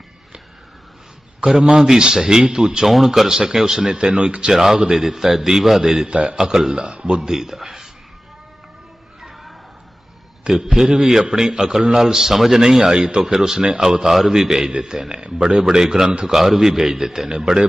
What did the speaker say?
کرماں دی صحیح توں چون کر سکے، اس نے تینوں اک چراغ دے دتا ہے، دیوا دے دتا ہے عقل دا، بدھی دا۔ تے فیر وی اپنی عقل نال سمجھ نہیں آئی تاں فیر اس نے اوتار وی بھیج دتے نیں، بڑے بڑے گرنتھکار وی بھیج دتے نیں، بڑے۔